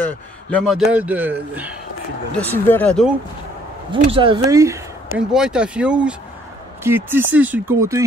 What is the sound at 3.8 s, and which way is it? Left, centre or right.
Speech, centre.